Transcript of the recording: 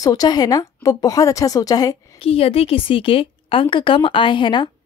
सोचा है ना, वो बहुत अच्छा सोचा है कि यदि किसी के अंक कम आए हैं ना।